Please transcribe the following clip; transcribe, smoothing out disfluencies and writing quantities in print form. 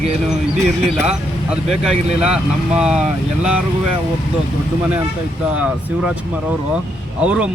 ಏನು ಇದು ಇರಲಿಲ್ಲ, ಅದು ಬೇಕಾಗಿರಲಿಲ್ಲ. ನಮ್ಮ ಎಲ್ಲರಿಗೂ ಒಂದು ದೊಡ್ಡ ಮನೆ ಅಂತ ಇದ್ದ ಶಿವರಾಜ್ ಕುಮಾರ್ ಅವರು.